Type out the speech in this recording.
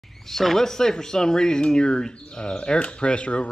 So let's say for some reason your air compressor over